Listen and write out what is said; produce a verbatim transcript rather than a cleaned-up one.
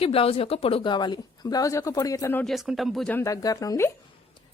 Blouse యొక్క పొడుగు కావాలి. బ్లౌజ్ యొక్క పొడుగు ఎట్లా నోట్ చేసుకుంటాం? భుజం దగ్గర నుండి.